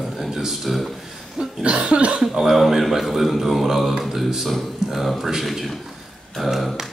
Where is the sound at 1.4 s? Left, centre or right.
Right.